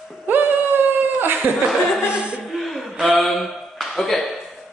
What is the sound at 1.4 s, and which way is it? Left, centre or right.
Speech, right.